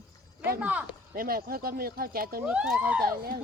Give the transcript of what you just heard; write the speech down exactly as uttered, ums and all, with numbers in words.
แม่นบ่ ใหม่ๆค่อยก็ไม่เข้าใจตอนนี้ค่อยเข้าใจแล้ว